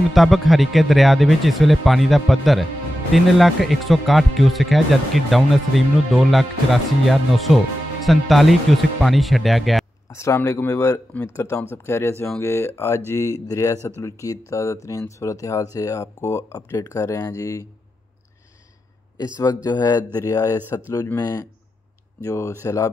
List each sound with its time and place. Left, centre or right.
0.1 s speech: centre
10.0 s speech: left
13.1 s speech: left
16.5 s speech: left
19.4 s speech: left
21.2 s speech: left
22.2 s speech: left